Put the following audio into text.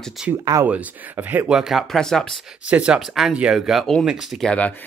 To 2 hours of HIIT workout, press-ups, sit-ups, and yoga, all mixed together.